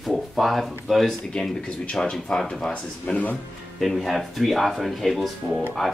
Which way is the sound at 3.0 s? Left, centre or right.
Left.